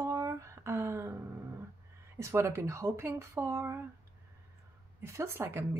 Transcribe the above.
It's what I've been hoping for. It feels like a